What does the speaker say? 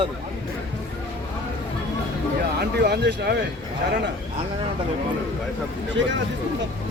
Aunty on చేసినావే Sharana.